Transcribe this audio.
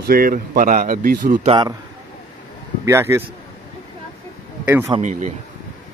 Para disfrutar viajes en familia.